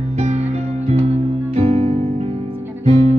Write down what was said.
(no speech)